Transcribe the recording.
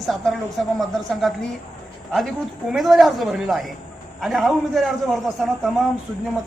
सातारा लोकसभा मतदारसंघातली अधिकृत उमेदवारी अर्ज भरलेला आहे आणि हा उमेदवारी अर्ज भरत असताना तमाम सुज्ञ.